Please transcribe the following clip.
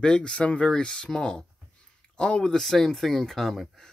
Big, some very small, all with the same thing in common.